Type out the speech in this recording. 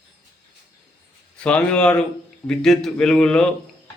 స్వామివారు విద్యుత్ వెలుగుల్లో.